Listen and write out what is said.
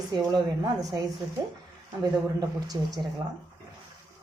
எவ்வளோ வேணுமோ அந்த சைஸுக்கு நம்ம இதை உருண்டை பிடிச்சி வச்சிருக்கலாம்.